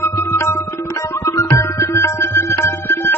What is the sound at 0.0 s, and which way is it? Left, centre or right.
Tabla, left.